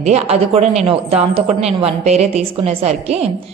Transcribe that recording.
అది కూడా నేను దాంతో కూడా నేను 1 పేరే తీసుకునేసరికి.